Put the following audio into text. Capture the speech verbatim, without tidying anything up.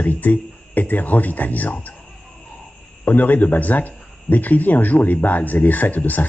Était revitalisante. Honoré de Balzac décrivit un jour les bals et les fêtes de sa